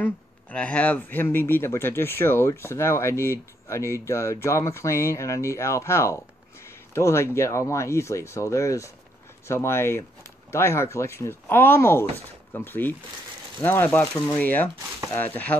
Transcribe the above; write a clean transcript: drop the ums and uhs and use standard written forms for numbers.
And I have him being beaten up, which I just showed. So now I need John McClane and I need Al Powell. Those I can get online easily. So my Die Hard collection is almost complete. And that one I bought from Maria at the